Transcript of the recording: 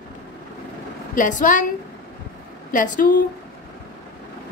+1, +2।